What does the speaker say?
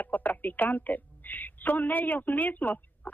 Narcotraficantes. Son ellos mismos.